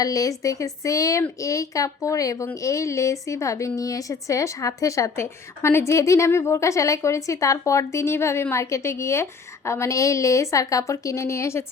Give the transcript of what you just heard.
Less দেখে same এই কাপড় এবং এই লেসই ভাবে নিয়ে এসেছে সাথে সাথে। মানে যেদিন আমি বোরকা সেলাই করেছি তারপর দিনই ভাবে মার্কেটে গিয়ে মানে এই লেস আর কাপড় কিনে নিয়ে এসেছে।